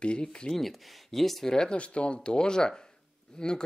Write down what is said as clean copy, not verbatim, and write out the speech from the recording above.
переклинит. Есть вероятность, что он тоже, ну,